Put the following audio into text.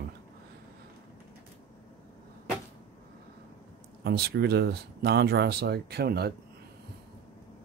Unscrew the non-dry side cone nut.